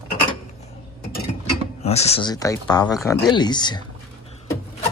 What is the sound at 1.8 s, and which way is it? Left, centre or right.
Speech, centre.